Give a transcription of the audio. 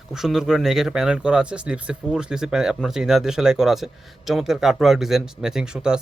খুব সুন্দর করে নেকে একটা প্যানেল করা আছে, স্লিভসে ফুল স্লিভসে আপনার হচ্ছে ইনার দিয়ে সেলাই করা আছে। চমৎকার cutwork design, matching সুতা।